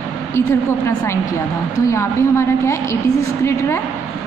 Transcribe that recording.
Ether को अपना sign किया था। तो यहाँ पे हमारा क्या है, 86 क्रिएटर है।